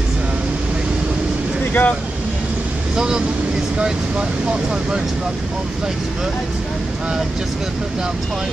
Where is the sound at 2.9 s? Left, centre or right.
Centre.